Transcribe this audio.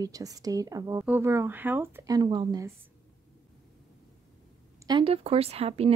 Reach a state of overall health and wellness. And of course, happiness.